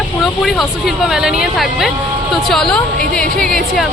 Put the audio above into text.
পুরোপুরি হস্তশিল্প মেলা নিয়ে থাকবে। তো চলো, এই যে এসে গেছি।